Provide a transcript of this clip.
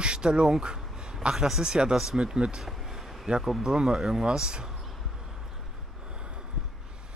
Ausstellung. Ach, das ist ja das mit Jakob Böhme irgendwas.